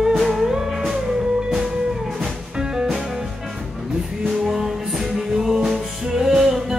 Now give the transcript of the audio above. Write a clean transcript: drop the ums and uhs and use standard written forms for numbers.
If you wanna see the ocean.